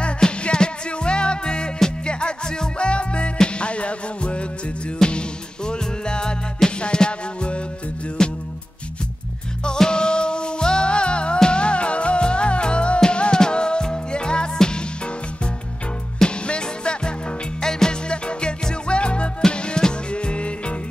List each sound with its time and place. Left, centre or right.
0.0 s music: left
5.0 s music: centre
8.2 s music: centre
9.7 s music: left
16.4 s music: left